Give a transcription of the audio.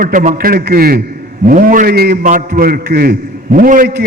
மக்களுக்கு மூளையை மாற்றுவதற்கு, மூளைக்கு.